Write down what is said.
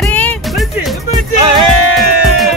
मजे मजे।